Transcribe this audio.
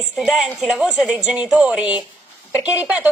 Studenti, la voce dei genitori, perché ripeto,